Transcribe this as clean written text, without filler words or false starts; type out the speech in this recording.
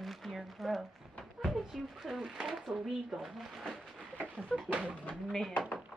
Here, gross. Why did you poop? That's illegal. Just kidding, man.